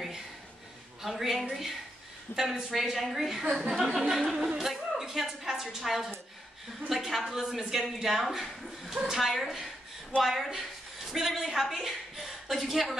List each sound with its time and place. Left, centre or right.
1.0 s a woman's voice: centre